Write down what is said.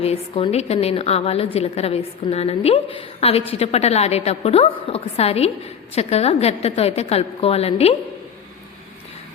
వేసుకోండి. ఇక్కడ నేను ఆవాలు జీలకర్ర వేసుకున్నానండి. అవి చిటపటలాడేటప్పుడు ఒకసారి చక్కగా గరిటెతో అయితే కలుపుకోవాలండి.